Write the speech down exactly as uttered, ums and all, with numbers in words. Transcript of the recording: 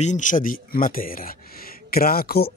Provincia di Matera, Craco.